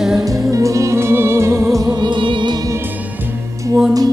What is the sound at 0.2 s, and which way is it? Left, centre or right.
Music, right.